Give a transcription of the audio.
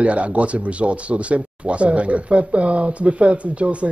That got him results. So the same for Arsene Wenger. To be fair to Jose,